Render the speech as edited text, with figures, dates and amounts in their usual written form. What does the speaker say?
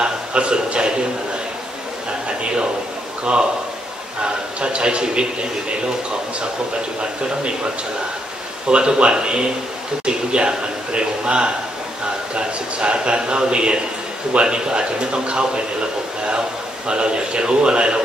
เขาสนใจเรื่องอะไร อันนี้เราก็ ถ้าใช้ชีวิตอยู่ในโลกของสังคมปัจจุบันก็ต้องมีความฉลาด เพราะว่าทุกวันนี้ทุกสิ่งทุกอย่างมันเร็วมาก การศึกษาการเล่าเรียน ทุกวันนี้ก็อาจจะไม่ต้องเข้าไปในระบบแล้วพอเราอยากจะรู้อะไรเรา